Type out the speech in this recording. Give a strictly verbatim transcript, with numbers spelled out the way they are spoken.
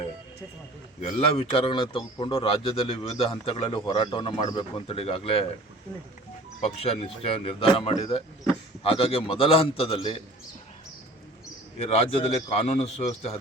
ಎಲ್ಲ ವಿಚಾರಗಳನ್ನ ತೆಗೆದುಕೊಂಡು ರಾಜ್ಯದಲ್ಲಿ ವಿವಿಧ ಹಂತಗಳಲ್ಲಿ ಹೋರಾಟವನ್ನು ಮಾಡಬೇಕು ಅಂತೇಳಿ ಈಗಾಗಲೇ ಪಕ್ಷ ನಿಶ್ಚಯ ನಿರ್ಧಾರ ಮಾಡಿದೆ. ಹಾಗಾಗಿ ಮೊದಲ ಹಂತದಲ್ಲಿ ಈ ರಾಜ್ಯದಲ್ಲಿ ಕಾನೂನು ಸುವ್ಯವಸ್ಥೆ.